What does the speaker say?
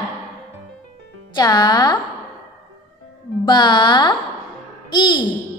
Ca, ba, i.